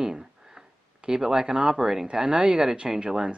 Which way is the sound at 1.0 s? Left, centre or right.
Centre.